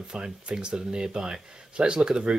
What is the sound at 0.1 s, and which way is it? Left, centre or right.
Speech, right.